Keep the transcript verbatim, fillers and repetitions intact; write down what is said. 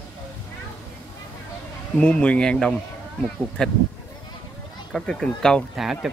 Mua mười ngàn đồng một cục thịt, có cái cần câu thả cho.